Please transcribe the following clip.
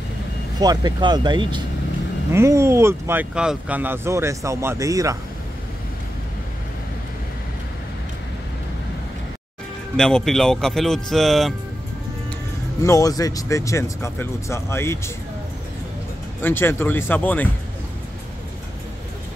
Foarte cald aici, mult mai cald ca în Azores sau Madeira. Ne-am oprit la o cafeluță, 90 de cenți cafeluța aici, în centrul Lisabonei.